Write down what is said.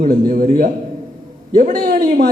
ങ്ങളല്ലേ വരിക? എവിടെയാണ് ഈ